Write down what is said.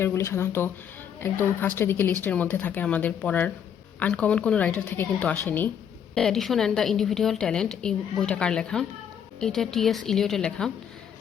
এগুলি সাধারণত একদম ফার্স্টের দিকে লিস্টের মধ্যে থাকে আমাদের পড়ার। আনকমন কোনো রাইটার থেকে কিন্তু আসেনি। Addition and the Individual Talent, এই বইটা কার লেখা? এটা টি.এস. ইলিয়টের লেখা।